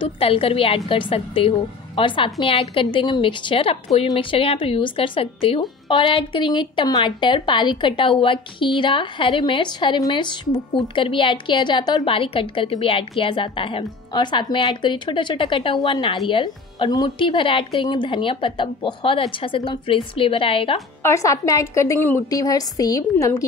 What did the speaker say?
तो तल कर भी ऐड कर सकते हो। और साथ में ऐड कर देंगे मिक्सचर, आप कोई भी मिक्सचर यहाँ पर यूज़ कर सकते हो। और ऐड करेंगे टमाटर, बारीक कटा हुआ खीरा, हरी मिर्च कूट कर भी ऐड किया जाता है और बारीक कट करके भी ऐड किया जाता है। और साथ में ऐड करिए छोटा छोटा कटा हुआ नारियल और मुट्ठी भर ऐड करेंगे धनिया पत्ता, बहुत अच्छा से एकदम फ्रेश फ्लेवर आएगा। और साथ में ऐड कर देंगे मुट्ठी भर सेब, नमकीन।